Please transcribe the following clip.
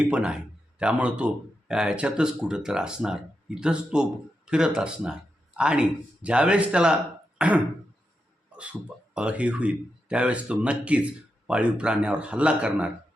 पण आहे. त्यामुळं तो याच्यातच कुठं तर असणार, इथंच तो फिरत असणार आणि ज्यावेळेस त्याला हे होईल त्यावेळेस तो नक्कीच पाळीव प्राण्यावर हल्ला करणार.